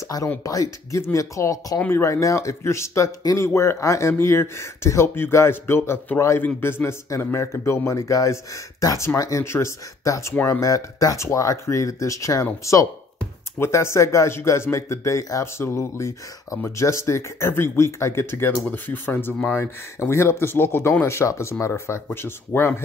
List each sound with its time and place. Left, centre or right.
0.4 s speech: left
13.6 s speech: left
19.6 s speech: left